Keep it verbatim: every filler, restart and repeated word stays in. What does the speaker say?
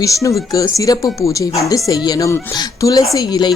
விஷ்ணுவுக்கு சிறப்பு பூஜை வந்து செய்யணும். துளசி இலை.